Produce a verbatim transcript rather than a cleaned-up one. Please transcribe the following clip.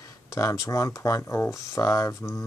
times one point oh five.